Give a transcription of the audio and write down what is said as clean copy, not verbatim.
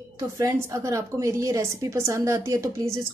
तो फ्रेंड्स, अगर आपको मेरी ये रेसिपी पसंद आती है तो प्लीज़ इसको